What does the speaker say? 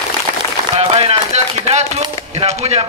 Barabara inaanzia Kidatu inakuja.